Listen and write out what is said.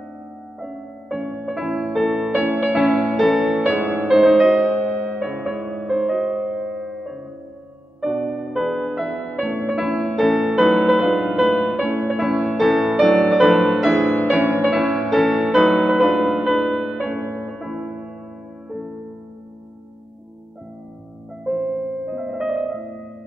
(no speech)